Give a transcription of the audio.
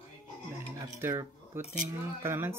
Then after putting calamansi,